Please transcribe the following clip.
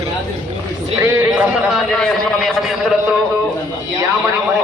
శ్రీ ప్రసన్నాంజనేయ స్వామి ఆశీస్సులతో యామని.